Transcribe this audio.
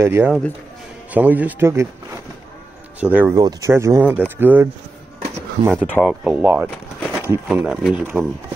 Yeah, somebody just took it. So there we go with the treasure hunt. That's good. I'm gonna have to talk a lot. Keep from that music from.